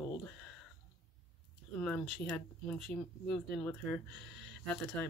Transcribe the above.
Old. And then she had, when she moved in with her at the time,